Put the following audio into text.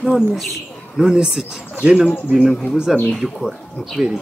None se? None se iki? Njye ibintu nkubuza ni ibyo ukora, ni ukubera iki?